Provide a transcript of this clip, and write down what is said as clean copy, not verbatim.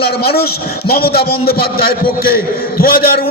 মানুষ মমতা বন্দ্যোপাধ্যায়ের পক্ষে। 2019।